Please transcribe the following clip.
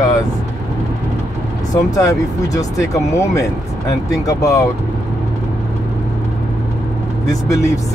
Because sometimes if we just take a moment and think about this belief